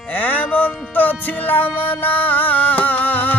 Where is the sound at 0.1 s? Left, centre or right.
Left.